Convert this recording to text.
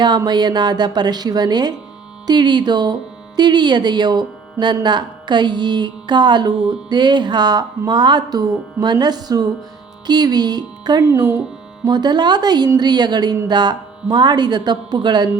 ದಯಾಮಯನಾದ ಪರಶಿವನೇ, ತಿಳಿದೋ ತಿಳಿಯದೆಯೋ ನನ್ನ ಕೈ, ಕಾಲು, ದೇಹ, ಮಾತು, ಮನಸ್ಸು, ಕಿವಿ, ಕಣ್ಣು ಮೊದಲಾದ ಇಂದ್ರಿಯಗಳಿಂದ ಮಾಡಿದ ತಪ್ಪುಗಳನ್ನು.